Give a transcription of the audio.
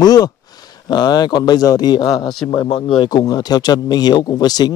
Mưa. Đấy, còn bây giờ thì xin mời mọi người cùng theo chân Minh Hiếu cùng với Sính.